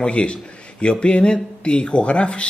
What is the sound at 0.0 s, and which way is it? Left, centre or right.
Speech, left.